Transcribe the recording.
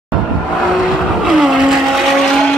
(no speech)